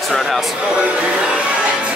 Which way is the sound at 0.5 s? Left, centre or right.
Right.